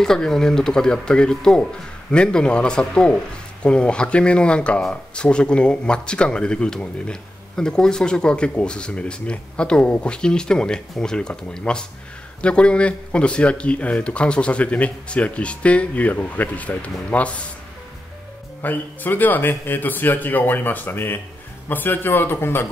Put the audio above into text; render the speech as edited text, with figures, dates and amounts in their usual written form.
影の粘土とかでやってあげると、粘土の粗さとこのハケ目のなんか装飾のマッチ感が出てくると思うんだよね。なんでこういう装飾は結構おすすめですね。あと小引きにしてもね、面白いかと思います。じゃあこれをね、今度素焼き、乾燥させてね、素焼きして釉薬をかけていきたいと思います。はい、それではね、素焼きが終わりましたね。素焼き終わるとこんな具